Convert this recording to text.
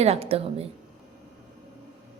রাখতে হবে।